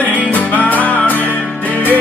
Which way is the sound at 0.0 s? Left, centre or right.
Left.